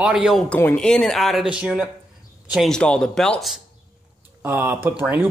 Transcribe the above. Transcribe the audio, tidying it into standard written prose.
Audio going in and out of this unit. Changed all the belts. Put brand new